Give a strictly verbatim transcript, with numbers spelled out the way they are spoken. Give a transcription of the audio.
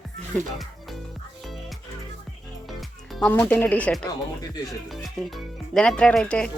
മമ്മൂട്ടിന്റെ T shirt. ആ, Mammootty T shirt. ഇതിനെത്ര rate?